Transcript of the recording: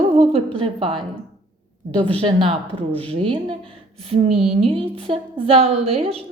Випливає? Довжина пружини змінюється залежно.